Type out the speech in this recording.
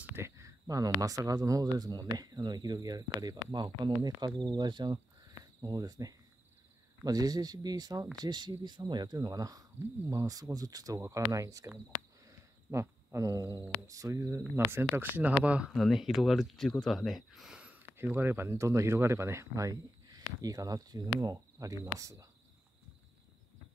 で、まあ、マスターカードの方ですもんね、広がれば、まあ、他のね、カード会社の方ですね。まあ、JCB さんもやってるのかな。まあ、そこちょっとわからないんですけども。まあ、そういう、まあ、選択肢の幅がね、広がるっていうことはね、広がればね、どんどん広がればね、まあ、いいかなっていうのもあります。